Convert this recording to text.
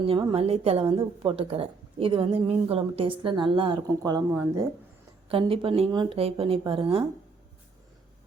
கொஞ்சமாக மல்லித்தழை வந்து போட்டுக்கிறேன். இது வந்து மீன் குழம்பு டேஸ்ட்டில் நல்லாயிருக்கும் குழம்பு வந்து. கண்டிப்பாக நீங்களும் ட்ரை பண்ணி பாருங்கள்.